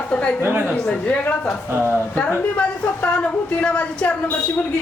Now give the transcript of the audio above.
असतो काहीतरी मुलगी वेगळाच असतो. म्हणजे वेगळाच असतो. कारण मी माझी स्वतः अनुभूती ना, माझी 4 नंबरची मुलगी.